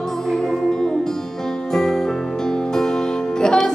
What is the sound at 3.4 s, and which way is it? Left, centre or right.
Music, centre.